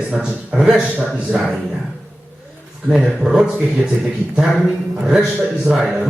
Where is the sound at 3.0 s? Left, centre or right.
Centre.